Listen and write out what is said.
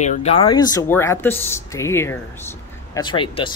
Here, guys, we're at the stairs. That's right, the